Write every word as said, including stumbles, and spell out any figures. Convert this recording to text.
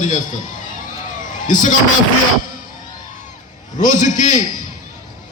చేస్తారు. ఇసుక మాఫియా రోజుకి.